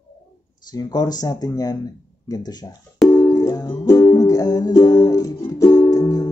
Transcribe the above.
So yung chorus natin yan, ganito siya. Kaya huwag mag-alala, ipikit ang iyong